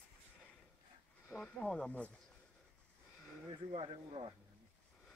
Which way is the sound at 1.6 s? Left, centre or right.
Centre.